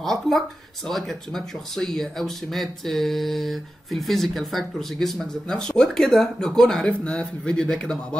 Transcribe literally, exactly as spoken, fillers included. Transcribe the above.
عقلك، سواء كانت سمات شخصية أو سمات في ال physical factors جسمك ذات نفسه. وبكده نكون عرفنا في الفيديو ده كده مع بعض.